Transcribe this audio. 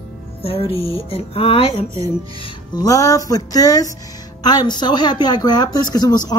30, and I am in love with this. I am so happy I grabbed this because it was